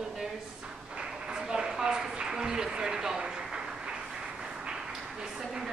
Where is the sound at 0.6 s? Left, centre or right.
Centre.